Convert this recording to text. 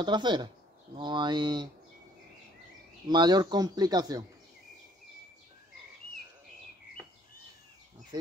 Trasera. No hay mayor complicación. Así.